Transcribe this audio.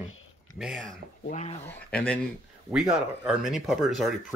Man. Wow. And then we got our mini pupper is already